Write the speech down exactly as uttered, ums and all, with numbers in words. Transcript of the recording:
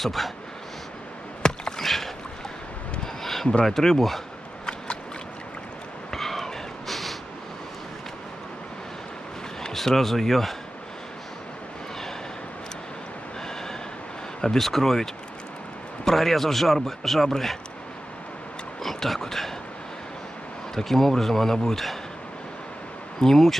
Брать рыбу и сразу ее обескровить, прорезав жабры, жабры. Вот так вот. Таким образом она будет не мучиться.